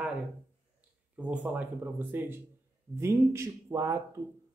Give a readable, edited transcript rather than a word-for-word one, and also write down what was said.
Que eu vou falar aqui para vocês, 24